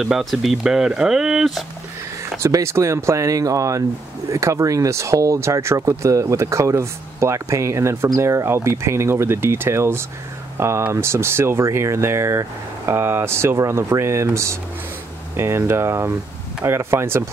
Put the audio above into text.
About to be badass. So basically I'm planning on covering this whole entire truck with a coat of black paint, and then from there I'll be painting over the details, some silver here and there, silver on the rims, and I gotta find some.